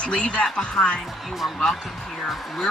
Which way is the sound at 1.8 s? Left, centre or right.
Centre.